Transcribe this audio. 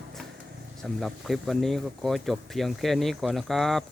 สำหรับคลิปวันนี้ก็ขอจบเพียงแค่นี้ก่อนนะครับ